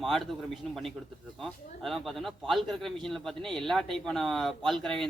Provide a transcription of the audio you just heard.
மாடு தூக்குற மிஷினும் பண்ணி கொடுத்துட்ருக்கோம். அதெல்லாம் பார்த்தோம்னா பால் கறக்கிற மிஷினில் பார்த்தீங்கன்னா எல்லா டைப்பான பால் கறவை.